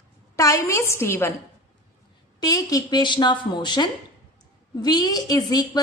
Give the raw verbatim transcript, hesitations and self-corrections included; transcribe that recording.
Time is t one. Take equation of motion. V is equal.